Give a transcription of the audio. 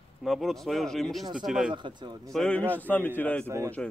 Наоборот, свое же имущество теряете. Захотела. Свое имущество сами теряете, получается.